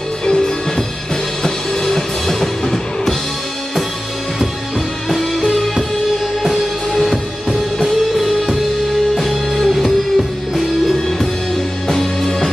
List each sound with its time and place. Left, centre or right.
0.2 s music: left
1.4 s music: centre
5.1 s music: centre
9.1 s music: centre
11.9 s music: centre